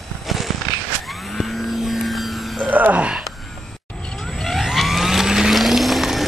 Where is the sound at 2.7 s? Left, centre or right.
Right.